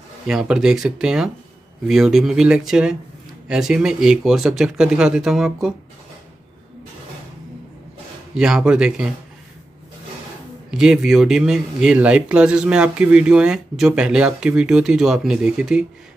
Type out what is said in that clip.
यहाँ पर देख सकते हैं आप, VOD में भी लेक्चर है। ऐसे ही मैं एक और सब्जेक्ट का दिखा देता हूँ आपको। यहाँ पर देखें, ये VOD में, ये लाइव क्लासेस में आपकी वीडियो हैं, जो पहले आपकी वीडियो थी जो आपने देखी थी।